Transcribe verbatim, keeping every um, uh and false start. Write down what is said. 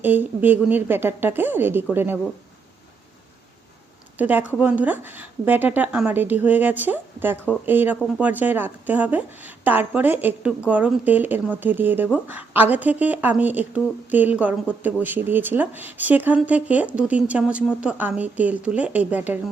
এই বেগুনির ব্যাটারটাকে রেডি করে নেব। তো দেখো বন্ধুরা, ব্যাটারটা আমার রেডি হয়ে গেছে। দেখো এই রকম পর্যায়ে রাখতে হবে। তারপরে একটু গরম তেল এর মধ্যে দিয়ে দেব। আগে থেকে আমি একটু তেল গরম করতে বসিয়ে দিয়েছিলাম, সেখান থেকে দু তিন চামচ মতো আমি তেল তুলে এই ব্যাটারের।